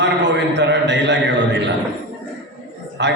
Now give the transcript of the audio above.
ಗೋವಿಂದ್ ಥರ ಡೈಲಾಗ್ ಹೇಳೋದಿಲ್ಲ.